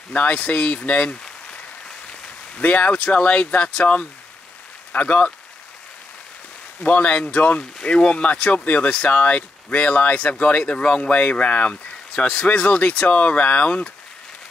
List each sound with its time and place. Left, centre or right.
0.1 s speech: left
2.5 s speech: left
6.8 s speech: left